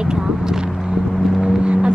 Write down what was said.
Car.